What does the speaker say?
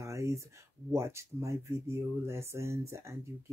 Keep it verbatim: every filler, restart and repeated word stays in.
Guys watched my video lessons and you